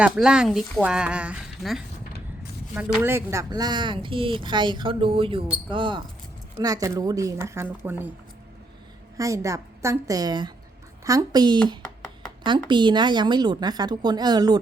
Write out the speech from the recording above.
ดับล่างดีกว่านะ มาดูเลขดับล่างที่ใครเขาดูอยู่ก็น่าจะรู้ดีนะคะทุกคนนี่ ให้ดับตั้งแต่ทั้งปี ทั้งปีนะ ยังไม่หลุดนะคะ ทุกคนเออหลุด